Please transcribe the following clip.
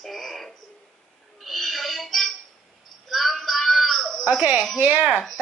Okay, here.